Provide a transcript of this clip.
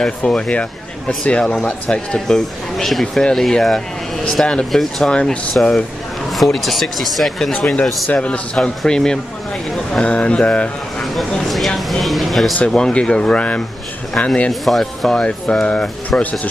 Go for here. Let's see how long that takes to boot. Should be fairly standard boot times, so 40 to 60 seconds. Windows 7, this is Home Premium, and like I said, 1 gig of RAM and the N55 processor.